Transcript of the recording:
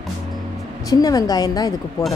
சின்ன வெங்காயம் தான் இதுக்கு போடணும்.